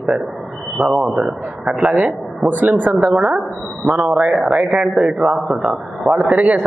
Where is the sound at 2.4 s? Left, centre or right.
Right.